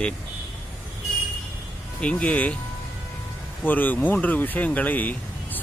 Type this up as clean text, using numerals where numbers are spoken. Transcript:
இங்கே ஒரு மூன்று விஷயங்களை.